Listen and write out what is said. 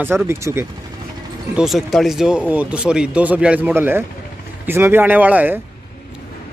Sir बिक चुके। 241 जो सॉरी 242 मॉडल है, इसमें भी आने वाला है।